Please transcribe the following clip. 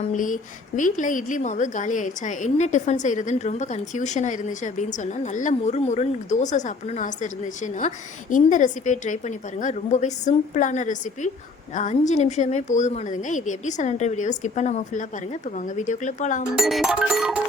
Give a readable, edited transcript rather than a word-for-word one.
Family வீட்டில் இட்லி மாவு காலி ஆயிடுச்சா, என்ன டிஃபன் செய்கிறதுன்னு ரொம்ப கன்ஃபியூஷனாக இருந்துச்சு அப்படின்னு சொன்னால், நல்ல மொறு மொறுன்னு தோசை சாப்பிடணும்னு ஆசை இருந்துச்சுன்னா இந்த ரெசிபியை ட்ரை பண்ணி பாருங்கள். ரொம்பவே சிம்பிளான ரெசிபி, 5 நிமிஷமே போதுமானதுங்க. இது எப்படி சொல்லுன்ற வீடியோ ஸ்கிப் பண்ணாமல் ஃபுல்லாக பாருங்கள். இப்போ வாங்க வீடியோக்குள்ளே போகலாம்.